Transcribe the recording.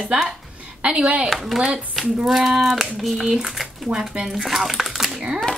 That. Anyway, let's grab the weapons out here.